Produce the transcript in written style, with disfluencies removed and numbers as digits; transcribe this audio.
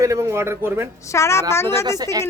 এবং অর্ডার করবেন। সারা বাংলাদেশ থেকে।